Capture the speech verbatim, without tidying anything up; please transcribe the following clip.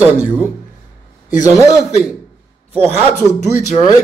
On you is another thing. For her to do it.